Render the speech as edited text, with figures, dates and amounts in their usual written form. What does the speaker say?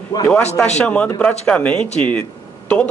Eu acho que está chamando praticamente todo.